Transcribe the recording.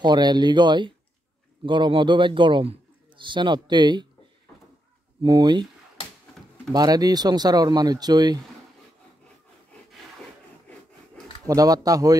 Pore leak oi, goromot o bej gorom. Senottei mui baredi songsaror manuchchoi hoda batta hoi.